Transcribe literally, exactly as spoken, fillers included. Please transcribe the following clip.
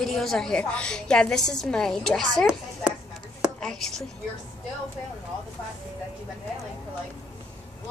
Videos are here. Yeah, this is my dresser. Actually. You're still failing all the classes that you've been failing for like.